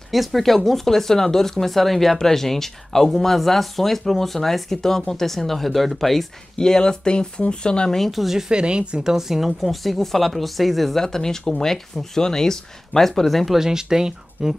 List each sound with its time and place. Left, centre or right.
0.1 s speech: centre
6.6 s speech: left
8.1 s speech: centre
8.5 s speech: right
9.0 s speech: centre
9.5 s speech: centre
11.0 s speech: centre
13.7 s speech: centre